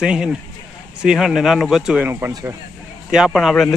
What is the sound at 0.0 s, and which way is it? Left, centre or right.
Speech, centre.